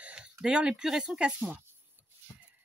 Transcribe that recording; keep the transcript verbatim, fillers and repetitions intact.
D'ailleurs, les plus récents cassent moins.